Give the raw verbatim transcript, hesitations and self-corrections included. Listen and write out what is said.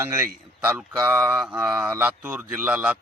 आंगळी, तालुका अ, लातूर, जिल्हा लातूर.